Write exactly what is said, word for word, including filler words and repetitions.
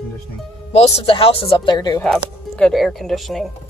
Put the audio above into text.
Conditioning. Most of the houses up there do have good air conditioning.